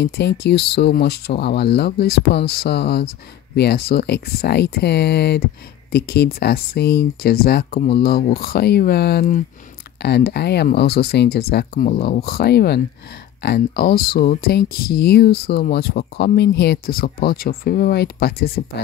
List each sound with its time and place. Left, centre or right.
0.0 s speech: left